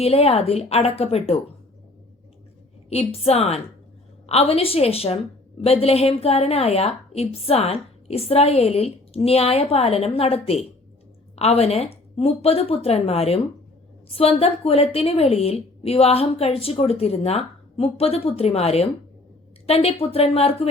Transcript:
ഗിലെയാദിൽ അടക്കപ്പെട്ടു. ഇബ്സാൻ. അവനുശേഷം ബെത്ലഹേംകാരനായ ഇബ്സാൻ ഇസ്രായേലിൽ ന്യായപാലനം നടത്തി. അവന് 30 പുത്രന്മാരും സ്വന്തം കുലത്തിനു വെളിയിൽ വിവാഹം കഴിച്ചു കൊടുത്തിരുന്ന 30 പുത്രിമാരും തന്റെ പുത്രന്മാർക്കു